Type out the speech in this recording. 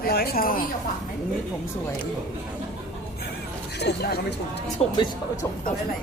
ร้อยค่ะ นี่ผมสวย ชมหน้าก็ไม่ชม ชมไม่ชมชมผม